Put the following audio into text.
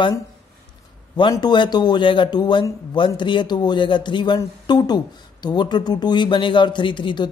1 1 2 है तो वो हो जाएगा 2 1, 1 3 है तो वो हो जाएगा 3 1, 2 2 तो वो तो 2 2 ही बनेगा और 3 3 तो।